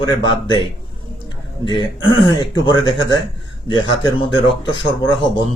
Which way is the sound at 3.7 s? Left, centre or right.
Left.